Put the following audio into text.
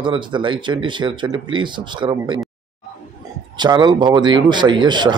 నచ్చితే లైక్ చేయండి, షేర్ చేయండి. Please subscribe my channel. భవదీయుడు Syed షహ.